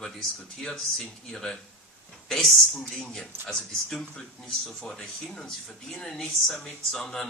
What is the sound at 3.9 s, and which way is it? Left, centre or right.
Speech, centre.